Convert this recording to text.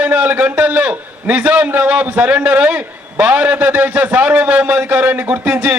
4 గంటల్లో నిజాం నవాబు సరెండర్ అయి భారతదేశ సార్వభౌమాధికారాన్ని గుర్తించి.